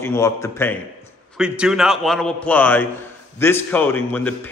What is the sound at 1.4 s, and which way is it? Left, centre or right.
A man's voice, centre.